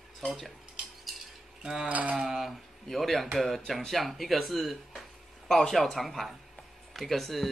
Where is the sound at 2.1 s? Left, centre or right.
Centre.